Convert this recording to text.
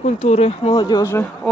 Культуры молодежи.